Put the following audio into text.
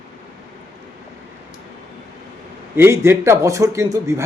এই 1.5টা বছর কিন্তু বিভাগ।